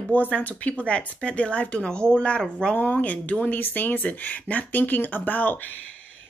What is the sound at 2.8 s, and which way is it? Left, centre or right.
Speech, left.